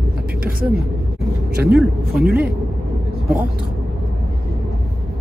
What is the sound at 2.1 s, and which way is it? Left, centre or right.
Speech, right.